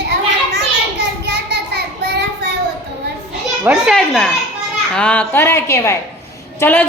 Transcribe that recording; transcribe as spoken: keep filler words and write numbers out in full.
વરસાદમાં, હા, કરા કહેવાય. ચલો.